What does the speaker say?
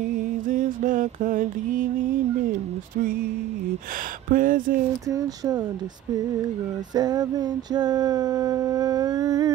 It's not Healing Ministry, presenting Shonda Spears Adventure.